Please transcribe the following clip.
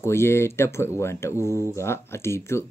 ကိုရေးတပ်ဖွဲ့ဝင်တဦးက အတည်ပြု